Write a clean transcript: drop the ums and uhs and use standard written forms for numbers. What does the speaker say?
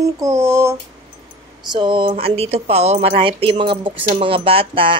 Ko. So, andito pa oh, marami pa yung mga books ng mga bata.